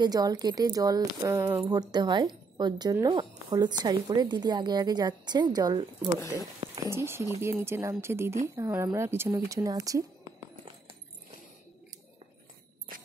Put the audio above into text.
জল কেটে জল ভরতে হয়, ওর জন্য হলুদ শাড়ি পরে দিদি আগে আগে যাচ্ছে জল ভরতে। সিঁড়ি দিয়ে নিচে নামছে দিদি, আর আমরা পিছনে পিছনে আছি।